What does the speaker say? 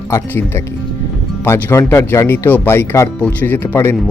আর চিন্তা কি? 5 ঘন্টার জার্নিতেও বাইকার পৌঁছে যেতে পারেন।